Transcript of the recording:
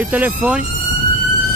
O telefone.